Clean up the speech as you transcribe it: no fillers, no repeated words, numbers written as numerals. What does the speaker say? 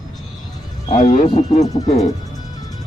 ఆ యేసుక్రీస్తుకే.